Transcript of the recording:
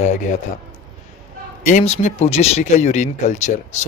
गया था। एम्स में पूज्यश्री का यूरिन कल्चर।